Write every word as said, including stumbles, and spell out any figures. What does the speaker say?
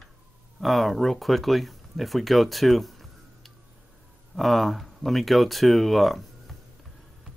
Uh, real quickly, if we go to, uh, let me go to uh,